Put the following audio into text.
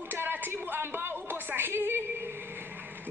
Utaratibu ambao uko sahihi.